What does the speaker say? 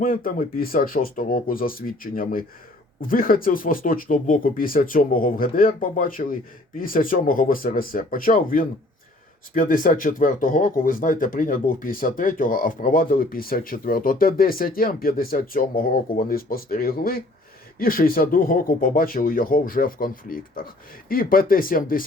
Документами 56-го року, за свідченнями виходців з Восточного блоку, 57-го в ГДР побачили, 57-го в СРСР. Почав він з 54-го року, ви знаєте, прийнят був 53-го, а впровадили 54-го. Т-10М 57-го року вони спостерегли, і 62-го року побачили його вже в конфліктах. І ПТ-70.